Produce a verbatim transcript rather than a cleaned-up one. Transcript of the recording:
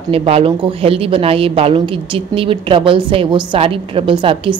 अपने बालों को हेल्दी बनाइए। बालों की जितनी भी ट्रबल्स है वो सारी ट्रबल्स आपकी।